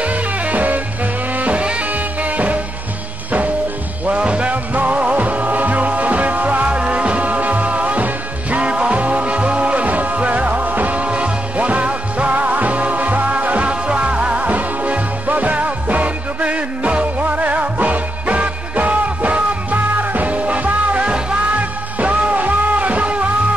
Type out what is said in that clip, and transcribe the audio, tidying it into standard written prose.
Well, there's no use for me trying. Keep on fooling yourself. When I try, tried, and I tried, but there seems to be no one else. Got to go to somebody about advice. Don't wanna do wrong.